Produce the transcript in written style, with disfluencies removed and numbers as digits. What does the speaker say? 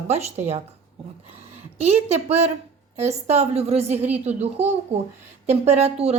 Бачите як? От. І тепер ставлю в розігріту духовку, температура.